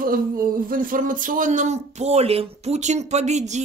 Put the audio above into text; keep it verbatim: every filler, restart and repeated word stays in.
В информационном поле Путин победил.